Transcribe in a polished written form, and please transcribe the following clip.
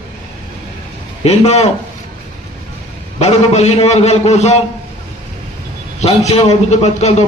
ఎన్నో బడుగు బలహీన వర్గాల కోసం సంక్షేమ అభివృద్ధి పథకాలతో.